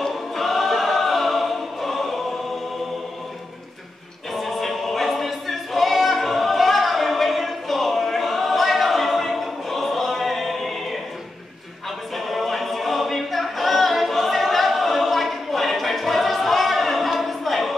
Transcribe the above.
This is it, boys, this is war. What are we waiting for? Why don't we break the rules already? I was never one to be without kind. Stand up for the black and white. I tried twice as hard and I packed this life.